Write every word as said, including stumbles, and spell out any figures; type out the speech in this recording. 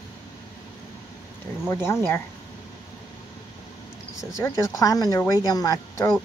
There's more down there. So they're just climbing their way down my throat.